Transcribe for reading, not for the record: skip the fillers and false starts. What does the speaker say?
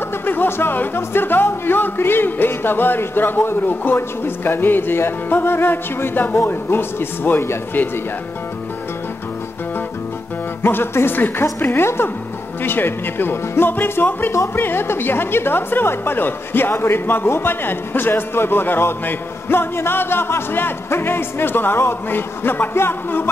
Приглашают, Амстердам, Нью-Йорк, Рим. Эй, товарищ дорогой, говорю, кончилась комедия, поворачивай домой, русский свой я, Федя я. Может, ты слегка с приветом? Отвечает мне пилот. Но при всем при том, при этом я не дам срывать полет. Я, говорит, могу понять жест твой благородный, но не надо опошлять рейс международный на попятную.